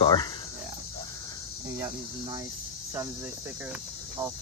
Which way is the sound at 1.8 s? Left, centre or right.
Centre.